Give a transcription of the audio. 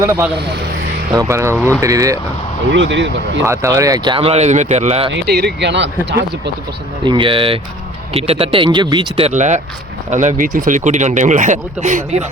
அங்கே பாருங்க, மூணு தெரியுது. எவ்வளோ தெரியுது பாருங்க. அது தவிர என் கேமரால எதுவுமே தெரில. என்கிட்ட இருக்கு, ஆனால் சார்ஜ் 10% தான். இங்கே கிட்டத்தட்ட எங்கேயோ பீச் தெரில, ஆனால் பீச்சுன்னு சொல்லி கூட்டிகிட்டு வந்துட்டேன் உங்களை.